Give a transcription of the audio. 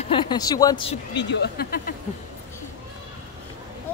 She wants to shoot video.